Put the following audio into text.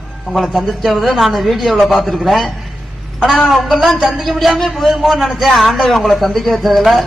உங்களை சந்திச்சது நான் வீடியோவில் பார்த்துருக்குறேன். ஆனா உங்களெல்லாம் சந்திக்க முடியாம போயிருமோன்னு நினைச்சேன். ஆண்டவன் உங்களை சந்திக்க வச்சதுல.